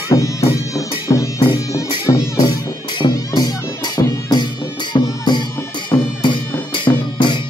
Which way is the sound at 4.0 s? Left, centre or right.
Left.